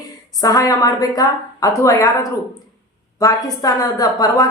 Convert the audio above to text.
ಸಹಾಯ ಮಾಡಬೇಕಾ ಅಥವಾ ಯಾರಾದರೂ ಪಾಕಿಸ್ತಾನದ ಪರವಾಗಿ?